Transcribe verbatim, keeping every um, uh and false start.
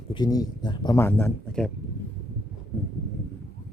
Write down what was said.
อยู่ที่นี่นะประมาณนั้นนะครับ อืม